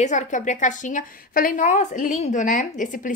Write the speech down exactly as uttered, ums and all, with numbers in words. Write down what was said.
A hora que eu abri a caixinha, falei, nossa, lindo, né? Esse